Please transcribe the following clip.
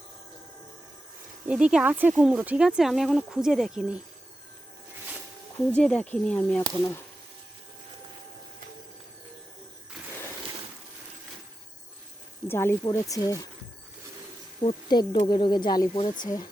এদিকে আছে কুমড়ো, ঠিক আছে, আমি এখনো খুঁজে দেখিনি, খুঁজে দেখিনি আমি এখনো। জালি পড়েছে, প্রত্যেক ডোগে ডোগে জালি পড়েছে।